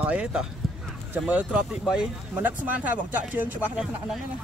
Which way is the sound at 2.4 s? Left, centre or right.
Right.